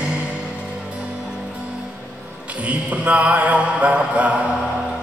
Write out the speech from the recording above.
Keep an eye on my back.